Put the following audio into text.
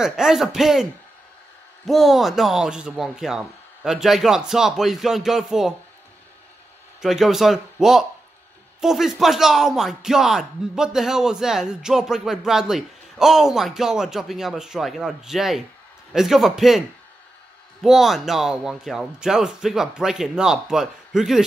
There's a pin. One. No, just a one count. Jay got up top. What he's going to go for? Jay goes on. What? 4 feet splash. Oh my god. What the hell was that? The jaw breaker by Bradley. Oh my god, what a dropping elbow strike. And now Jay. Let's go for a pin. One. No, one count. Jay was thinking about breaking up, but who gives a